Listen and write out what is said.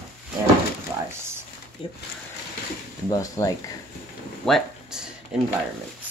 And fruit flies. Yep. They're both like wet environments.